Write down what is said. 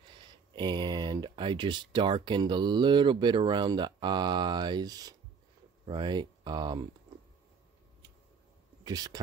And I just darkened a little bit around the eyes, right? Just